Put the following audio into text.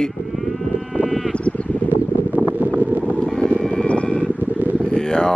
Ja.